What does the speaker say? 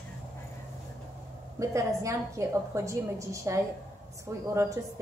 My Terezjanki obchodzimy dzisiaj swój uroczysty